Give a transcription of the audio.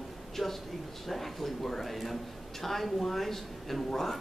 just exactly where I am, time-wise and rock.